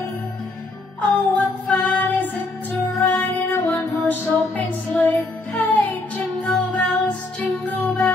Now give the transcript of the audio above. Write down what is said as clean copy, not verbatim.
Oh, what fun is it to ride in a one-horse open sleigh? Hey, jingle bells, jingle bells.